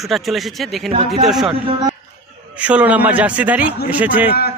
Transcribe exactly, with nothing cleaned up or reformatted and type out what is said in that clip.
Shooter চলে এসেছে, দেখে নেব দ্বিতীয় শট। ষোলো নাম্বার জার্সিধারী এসেছে।